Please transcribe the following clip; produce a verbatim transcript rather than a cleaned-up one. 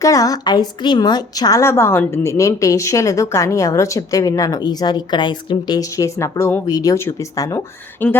ఇక్కడ ice cream చాలా బాగుంటుంది. నేను టేస్ట్ చేయలేదు, కానీ ఎవరో చెప్తే విన్నాను. ఈసారి ఇక్కడ ice cream taste చేసినప్పుడు వీడియో చూపిస్తాను. ఇంకా.